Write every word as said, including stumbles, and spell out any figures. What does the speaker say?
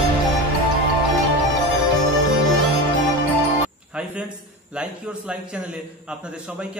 Hi friends, like yours like চ্যানেলে আপনাদের সবাইকে।